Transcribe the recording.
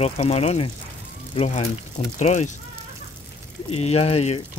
Los camarones los encontró, y ya.